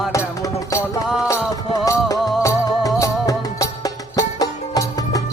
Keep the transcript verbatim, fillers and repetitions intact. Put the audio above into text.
এমন ফলাফল।